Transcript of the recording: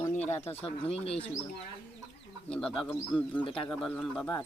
উনিরা তো সব ঘুমিয়ে গিয়েছিল। নিয়ে বাবাকে, বেটাকে বললাম, বাবা।